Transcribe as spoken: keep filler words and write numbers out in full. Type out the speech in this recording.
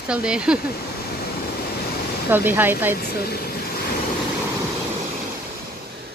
It will be, it will be high tide soon.